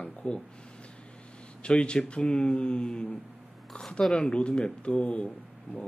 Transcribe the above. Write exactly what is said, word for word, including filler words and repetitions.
않고 저희 제품 커다란 로드맵도 뭐.